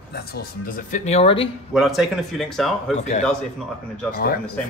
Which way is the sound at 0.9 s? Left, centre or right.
Left.